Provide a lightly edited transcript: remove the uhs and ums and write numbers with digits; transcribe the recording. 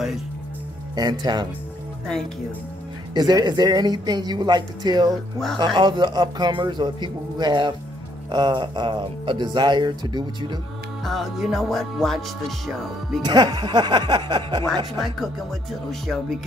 And talent. Thank you. Is there anything you would like to tell other upcomers or people who have a desire to do what you do? You know what? Watch the show. Because watch my Cooking with Tittle show, because.